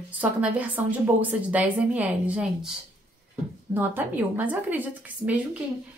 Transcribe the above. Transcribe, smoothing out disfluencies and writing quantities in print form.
Só que na versão de bolsa de 10 ml, gente. Nota 1000. Mas eu acredito que mesmo quem